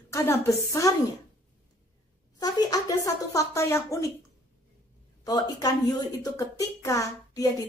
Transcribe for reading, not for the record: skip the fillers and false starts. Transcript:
Karena besarnya. Tapi ada satu fakta yang unik, bahwa ikan hiu itu ketika dia di